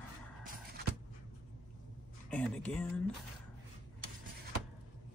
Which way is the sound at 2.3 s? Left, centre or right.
Centre.